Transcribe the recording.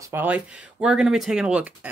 Spotlight, we're going to be taking a look